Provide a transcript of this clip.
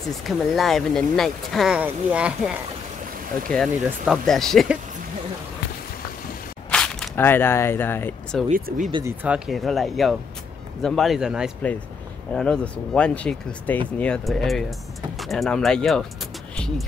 Just come alive in the nighttime, yeah. Okay, I need to stop that shit. Alright. So we busy talking. We're like, yo, Zimbali's a nice place. And I know this one chick who stays near the area. And I'm like, yo, she